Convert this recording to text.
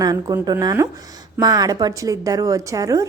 అనుకుంటున్నాను. మా ఆడపడుచులు ఇద్దరు వచ్చారు.